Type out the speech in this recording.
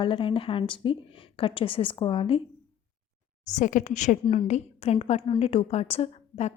Caller and హ్యాండ్స్వి cut చేసేసుకోవాలి. Second shirt నుండి front part నుండి 2 పార్ట్స్, బ్యాక్.